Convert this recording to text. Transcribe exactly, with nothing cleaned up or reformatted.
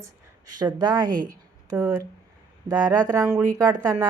श्रद्धा आहे. तर दारात रांगोळी काढताना.